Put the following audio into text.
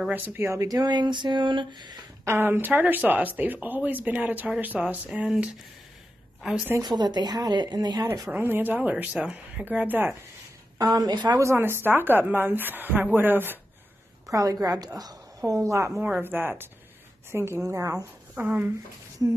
A recipe I'll be doing soon. Tartar sauce. They've always been out of tartar sauce, and I was thankful that they had it, and they had it for only $1, so I grabbed that. If I was on a stock up month, I would have probably grabbed a whole lot more of that, thinking now.